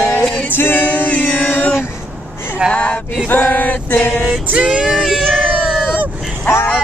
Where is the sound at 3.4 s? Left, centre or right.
Left.